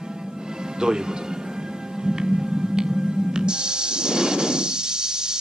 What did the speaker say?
どういうことだ？